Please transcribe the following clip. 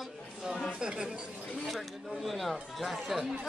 Take an onion out, jacket.